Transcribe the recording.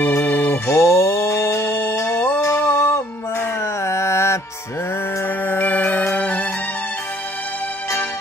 ほ松。